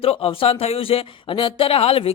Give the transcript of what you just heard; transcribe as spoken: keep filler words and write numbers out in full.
અવસાન થયું છે અને અત્યારે હાલ.